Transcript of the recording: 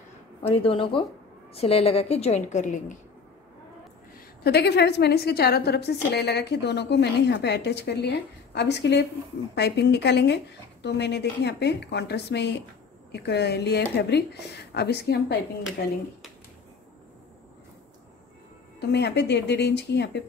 और ये दोनों को सिलाई लगा के ज्वाइंट कर लेंगे। तो देखिए फ्रेंड्स, मैंने इसके चारों तरफ से सिलाई लगा के दोनों को मैंने यहाँ पे अटैच कर लिया है। अब इसके लिए पाइपिंग निकालेंगे। तो मैंने देखिए यहाँ पे कॉन्ट्रास्ट में एक लिया है फैब्रिक। अब इसकी हम पाइपिंग निकालेंगे। तो मैं यहाँ पे 1.5-1.5 इंच की यहाँ पे